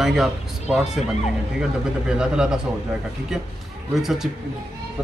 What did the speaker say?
आप स्पॉट से बन जाएंगे, ठीक है। डब्बे डब्बे अलग अलग सा हो जाएगा, ठीक है। वो एक साथ।